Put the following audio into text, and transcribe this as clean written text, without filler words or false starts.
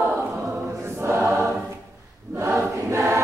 'Cause love, love can